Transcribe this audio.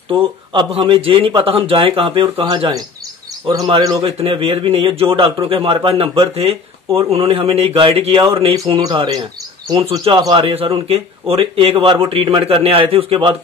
तो अब हमें ये नहीं पता हम जाएं कहाँ पे और कहाँ जाएं, और हमारे लोग इतने अवेयर भी नहीं है। जो डॉक्टरों के हमारे पास नंबर थे और उन्होंने हमें नहीं गाइड किया और नहीं फोन उठा रहे हैं, phone switch off आ रहे हैं सर उनके। और एक बार वो ट्रीटमेंट करने आए थे, उसके बाद।